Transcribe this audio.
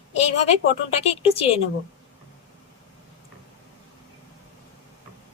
এইভাবে পটলটাকে একটু চিড়ে নেব।